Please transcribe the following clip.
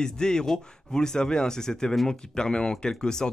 Des héros. Vous le savez, hein, c'est cet événement qui permet en quelque sorte